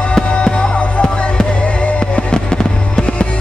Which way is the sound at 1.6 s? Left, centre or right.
Left.